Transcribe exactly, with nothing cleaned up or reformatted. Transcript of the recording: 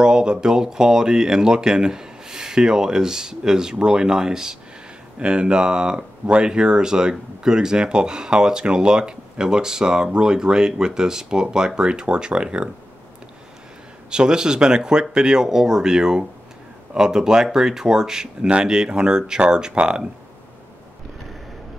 Overall, the build quality and look and feel is, is really nice. And uh, right here is a good example of how it's gonna look. It looks uh, really great with this BlackBerry Torch right here. So this has been a quick video overview of the BlackBerry Torch ninety-eight hundred Charge Pod.